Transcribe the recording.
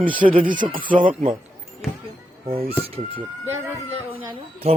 Bir şey dediyse kusura bakma. Yok yok. Ha, hiç sıkıntı yok. Ben Rod ile oynayalım. Tamam.